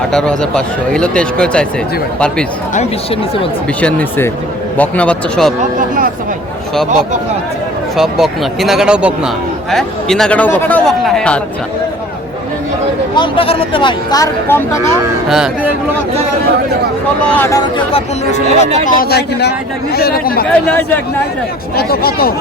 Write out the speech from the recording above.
18,500। এগুলো 23 করে চাইছে পার পিস। আমি 20-এর নিচে বলছি। 20-এর নিচে। বকনা বাচ্চা সব? সব বকনা বাচ্চা ভাই। সব বকনা, সব বকনা। কেনাকাটাও বকনা। হ্যাঁ। কেনাকাটাও বকনা। কেনাকাটাও বকনা, হ্যাঁ। আচ্ছা। কম টাকার মধ্যে ভাই, তার কম টাকা। হ্যাঁ। এগুলো বাচ্চা 16, 18, কেউ বা 15, 16 বাচ্চা পাওয়া যায় কিনা, এরকম বাচ্চা। কত কত?